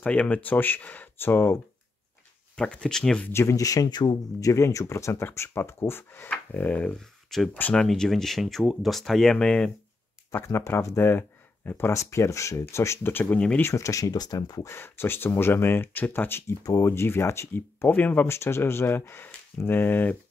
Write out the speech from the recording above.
Dostajemy coś, co praktycznie w 99% przypadków, czy przynajmniej 90%, dostajemy tak naprawdę po raz pierwszy. Coś, do czego nie mieliśmy wcześniej dostępu, coś, co możemy czytać i podziwiać. I powiem Wam szczerze, że